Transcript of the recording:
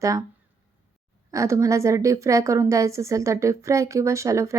तुम्हाला जर deep fry करून द्यायचं असेल तर डीप फ्राय किंवा शॅलो फ्राय.